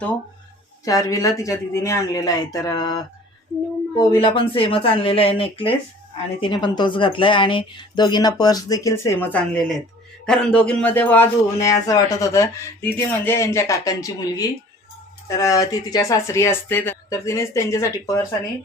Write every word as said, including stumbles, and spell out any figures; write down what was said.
तो चारवीला तिच्या दिदीने आणलेला आहे. तर अं, ओवीला पण सेमच आणलेला आहे नेकलेस आणि तिने पण तोच घातलाय आणि दोघींना पर्स देखील सेमच आणलेले आहेत, कारण दोघींमध्ये वाद होऊ नये असं वाटत होतं. दीदी म्हणजे यांच्या काकांची मुलगी, तर अं, ती तिच्या सासरी असते, तर तिनेच त्यांच्यासाठी पर्स आणि.